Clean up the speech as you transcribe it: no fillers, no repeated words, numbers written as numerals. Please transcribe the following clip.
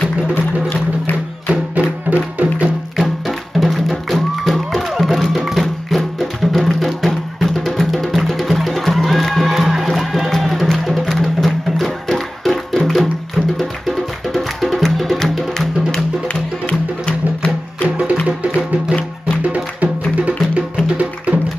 (no speech)